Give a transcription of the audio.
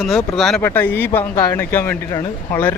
പ്രധാനപ്പെട്ട ഈ ഭാഗം കാണിക്കാൻ വേണ്ടിയിട്ടാണ്. വളരെ.